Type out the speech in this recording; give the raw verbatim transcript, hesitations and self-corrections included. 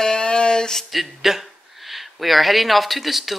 We are heading off to the store.